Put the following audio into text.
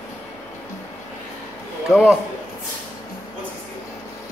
Come on.